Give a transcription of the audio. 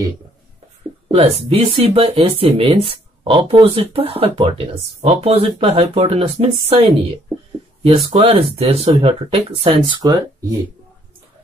A plus BC by AC means opposite by hypotenuse. Opposite by hypotenuse means sin A. Here square is there, so we have to take sin square A.